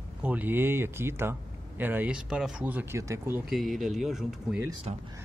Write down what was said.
Olhei aqui, tá? Era esse parafuso aqui, até coloquei ele ali, ó, junto com eles, tá?